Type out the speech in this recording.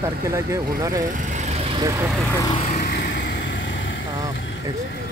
तारखेला जे होणार आहे मेट्रो स्टेशन.